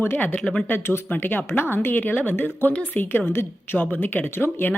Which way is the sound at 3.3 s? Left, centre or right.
Left.